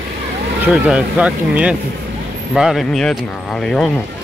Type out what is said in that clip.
Čuj da je svaki mjesec barem jedna, ali ono.